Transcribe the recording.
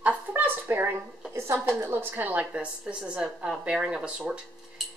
A thrust bearing is something that looks kind of like this. This is a bearing of a sort.